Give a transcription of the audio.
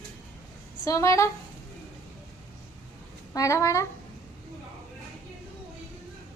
So വാടാ വാടാ വാടാ.